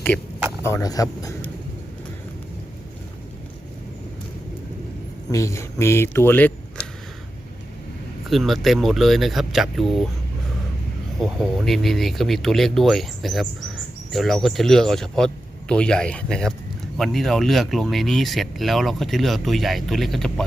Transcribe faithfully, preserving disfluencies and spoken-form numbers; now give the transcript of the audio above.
เก็บเอานะครับ มีมีตัวเล็ก ขึ้นมาเต็มหมดเลยนะครับ จับอยู่ โอ้โห นี่นี่นี่ก็มีตัวเล็กด้วยนะครับ เดี๋ยวเราก็จะเลือกเอาเฉพาะตัวใหญ่นะครับ วันนี้เราเลือกลงในนี้เสร็จแล้วเราก็จะเลือกตัวใหญ่ตัวเล็กก็จะปล่อย